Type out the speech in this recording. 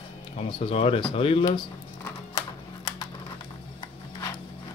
Vamos a hacer ahora es abrirlas.